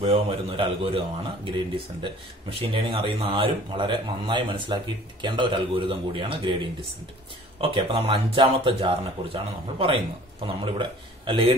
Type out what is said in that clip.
ഉപയോഗം വരുന്ന ഒരു അൽഗോരിതമാണ് gradient descent. Machine learning അറിയുന്ന ആരും വളരെ നന്നായി മനസ്സിലാക്കിയിരിക്കേണ്ട ഒരു അൽഗോരിതം കൂടിയാണ് gradient descent. Okay, അപ്പൊ നമ്മൾ അഞ്ചാമത്തെ ജാറിനെ കുറിച്ചാണ് നമ്മൾ പറയുന്നത്. അപ്പൊ നമ്മളിവിടെ ലേണിംഗ്